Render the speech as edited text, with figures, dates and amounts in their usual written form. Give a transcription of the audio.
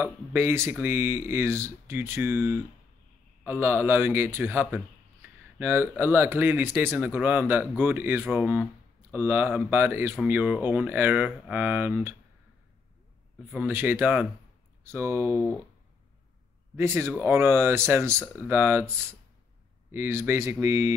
Basically is due to Allah allowing it to happen. Now, Allah clearly states in the Quran that good is from Allah and bad is from your own error and from the shaitan. So this is on a sense that is basically